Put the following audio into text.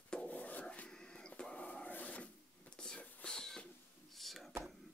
4, 5, 6, 7.